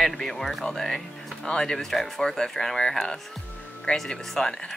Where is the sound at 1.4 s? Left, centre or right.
Centre.